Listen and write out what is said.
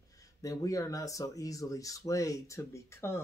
then we are not so easily swayed to become.